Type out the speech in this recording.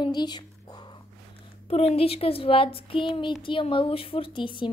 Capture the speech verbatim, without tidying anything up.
Um disco, por um disco azulado que emitia uma luz fortíssima.